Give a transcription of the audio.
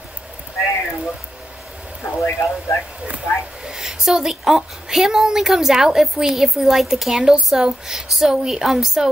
I didn't even look like I was actually trying to. So the him only comes out if we light the candle. So.